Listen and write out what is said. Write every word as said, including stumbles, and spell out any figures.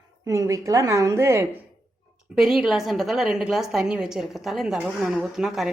நீங்கள் வைக்கலாம். நான் வந்து பெரிய கிளாஸ்ன்றதால ரெண்டு கிளாஸ் தண்ணி வச்சுருக்கிறதால இந்த அளவுக்கு நான் ஊற்றினா கரெக்ட்.